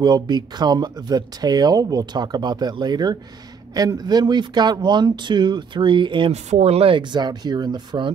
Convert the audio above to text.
Will become the tail. We'll talk about that later. And then we've got 1, 2, 3, and 4 legs out here in the front.